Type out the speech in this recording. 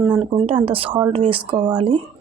అనుకుంటే అంత సాల్ట్ వేసుకోవాలి.